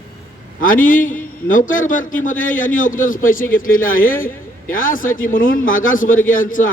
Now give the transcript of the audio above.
आणि नोकर भरतीमध्ये यांनी अगोदरच पैसे घेतलेले आहे. त्यासाठी म्हणून मागासवर्गीयांचं.